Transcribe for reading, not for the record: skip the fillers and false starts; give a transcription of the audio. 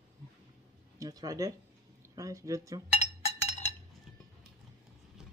Let's try this. Try is good too.